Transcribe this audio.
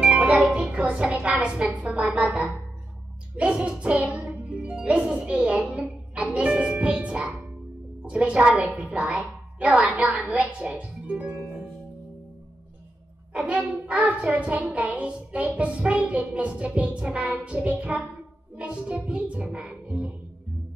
Although it did cause some embarrassment for my mother. This is Tim, this is Ian, and this is Peter. To which I would reply, no, I'm not, I'm Richard. And then after 10 days, they persuaded Mr. Peterman to become Mr. Peterman again.